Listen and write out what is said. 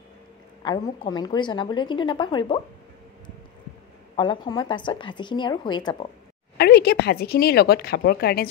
আৰু মোক কমেণ্ট কৰি জনাবলৈ কিন্তু নাপাহৰিব। অলপ সময় পাছত ভাজিখিনি আৰু হৈয়ে যাব। আৰু এতিয়া ভাজিখিনিৰ লগত খাবৰ কাৰণে।